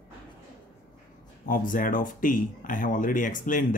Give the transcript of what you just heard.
of z of t. I have already explained.